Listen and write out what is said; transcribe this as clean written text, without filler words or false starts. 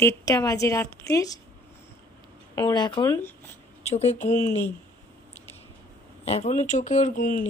1:30 বাজে রাত্রির। ওর এখন চোখে ঘুম নেই, এখনও চোখে ওর ঘুম নেই।